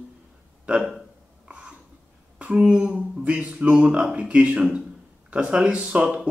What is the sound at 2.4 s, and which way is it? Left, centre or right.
A man's voice, centre.